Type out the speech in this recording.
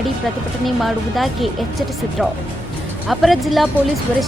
ಪ್ರತಿಭಟನೆ ಮಾಡುವುದಾಗಿ ಎಚ್ಚರಿಸಿದರು. ಅಪರ ಜಿಲ್ಲಾ ಪೊಲೀಸ್ ವರಿಷ್ಠ.